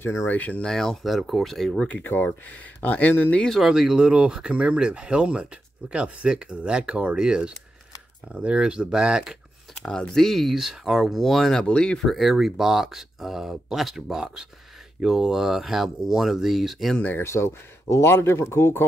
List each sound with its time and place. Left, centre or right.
0.3 s speech: left
0.7 s speech: centre
1.7 s speech: centre
2.0 s speech: left
3.6 s speech: centre
9.8 s speech: centre
11.6 s speech: centre
12.2 s speech: centre
16.9 s speech: left
17.2 s speech: left
18.0 s speech: left